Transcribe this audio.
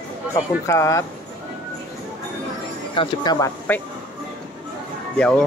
ขอบคุณครับ 99 บาทเป๊ะ เดี๋ยว